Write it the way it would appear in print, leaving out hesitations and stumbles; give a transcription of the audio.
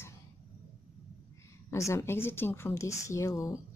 As I'm exiting from this yellow,